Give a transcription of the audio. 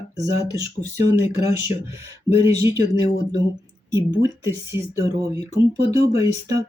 затишку, всього найкращого. Бережіть одне одного і будьте всі здорові. Кому подобається, ставте.